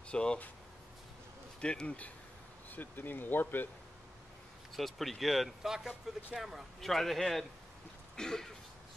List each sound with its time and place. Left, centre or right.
0.1 s speech: centre
1.6 s speech: centre; by 3.6 s left
4.7 s speech: centre
8.2 s throat clearing: centre